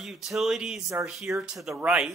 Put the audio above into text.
Utilities are here to the right.